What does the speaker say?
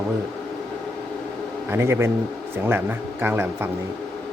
อันนี้จะเป็นเสียงแหลมนะ กลางแหลมฝั่งนี้